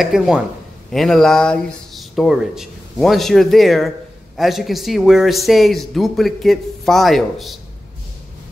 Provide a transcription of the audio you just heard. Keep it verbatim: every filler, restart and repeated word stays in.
Second one, analyze storage. Once you're there, as you can see where it says duplicate files.